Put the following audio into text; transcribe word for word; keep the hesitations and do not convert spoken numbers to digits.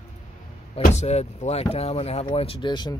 Like I said, Black Diamond Avalanche Edition.